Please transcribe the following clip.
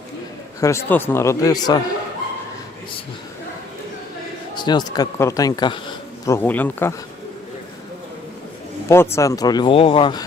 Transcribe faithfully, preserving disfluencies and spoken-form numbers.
Христос народився. Сьогодні у нас така коротенька прогулянка по центру Львова.